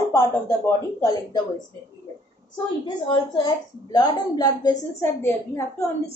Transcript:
Part of the body collect the waste material. So it is also as blood and blood vessels are there. We have to understand.